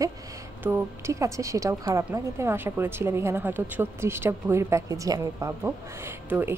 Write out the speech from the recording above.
তো ঠিক আছে, সেটাও খারাপ না, কিন্তু আমি আশা করেছিলাম এখানে হয়তো 36টা বইয়ের প্যাকেজই আমি পাবো। তো।